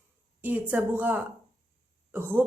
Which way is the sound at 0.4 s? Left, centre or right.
Centre.